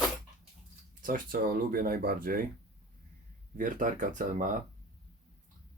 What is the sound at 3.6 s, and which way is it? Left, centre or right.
Speech, right.